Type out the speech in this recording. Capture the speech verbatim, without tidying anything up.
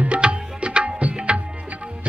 (no speech)